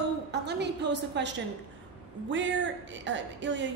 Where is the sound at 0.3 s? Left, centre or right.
Right.